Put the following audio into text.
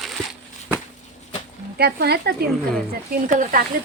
त्यात पण आहेत ना तीन कलर, तीन कलर टाकले.